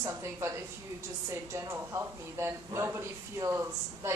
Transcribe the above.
Something, but if you just say, "General, help me," then nobody feels like.